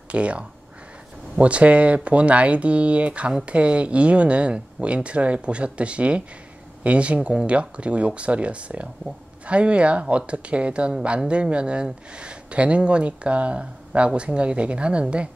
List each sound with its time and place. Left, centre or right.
0.1 s speech: right